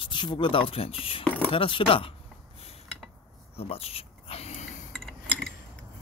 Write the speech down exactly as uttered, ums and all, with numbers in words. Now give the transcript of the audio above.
Czy to się w ogóle da odkręcić? Teraz się da. Zobaczcie.